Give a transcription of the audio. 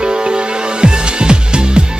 (no speech)